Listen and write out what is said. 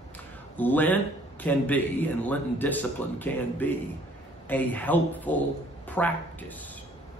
Lent can be, and Lenten discipline can be, a helpful practice.